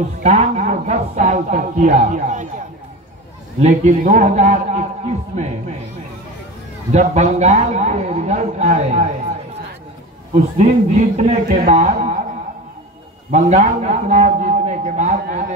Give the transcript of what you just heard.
उस काम को 10 साल तक किया, लेकिन 2021 में जब बंगाल के रिजल्ट आए, उस दिन जीतने के बाद, बंगाल में चुनाव जीतने के बाद मैंने।